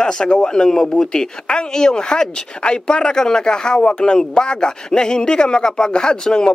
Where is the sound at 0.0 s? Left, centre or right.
Left.